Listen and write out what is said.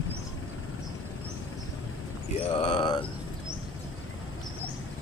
Yan.